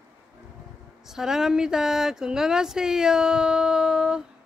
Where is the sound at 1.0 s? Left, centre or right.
Centre.